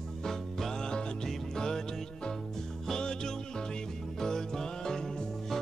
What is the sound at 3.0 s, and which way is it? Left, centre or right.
Music, left.